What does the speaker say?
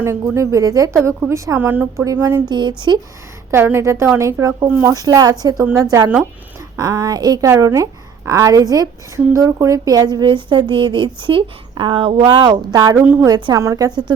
অনেক গুণে বেড়ে যায়। তবে খুবই সামান্য পরিমাণে দিয়েছি, কারণ এটাতে অনেক রকম মশলা আছে তোমরা জানো, এই কারণে। আর এই যে সুন্দর করে পেঁয়াজ বেরেস্তা দিয়ে দিচ্ছি। ওয়াও, দারুণ হয়েছে, আমার কাছে তো।